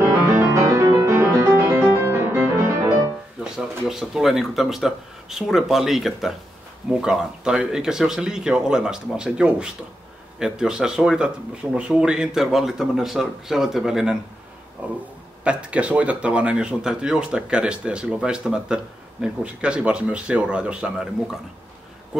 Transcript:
Jossa tulee niin kuin tämmöistä suurempaa liikettä mukaan. Tai eikä se ole se liike ole olennaista, vaan se jousto. Että jos sä soitat, sun on suuri intervalli, tämmöinen sävelten välinen pätkä soitettavana, niin sun täytyy joustaa kädestä ja silloin väistämättä niin kun se käsivarsi myös seuraa jossain määrin mukana.